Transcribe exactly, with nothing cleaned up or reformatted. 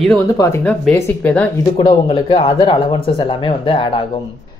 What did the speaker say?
இது வந்து பார்த்தீங்கன்னா பேசிக் பே தான். இது கூட உங்களுக்கு அதர் அலவன்சஸ் எல்லாமே வந்து ஆட் ஆகும்.